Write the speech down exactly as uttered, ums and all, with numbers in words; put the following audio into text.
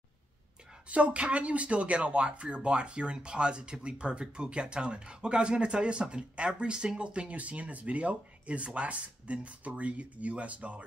So can you still get a lot for your baht here in positively perfect Phuket, Thailand? Well, guys, I'm gonna tell you something. Every single thing you see in this video is less than three U S dollars.